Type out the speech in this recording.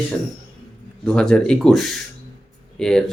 2021 এর।